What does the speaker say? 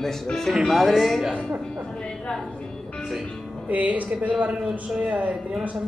Si lo dice mi madre. Sí. Es que Pedro Barrero del PSOE tenía unas